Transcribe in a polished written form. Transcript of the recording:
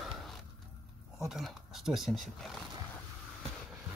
Вот он, 175.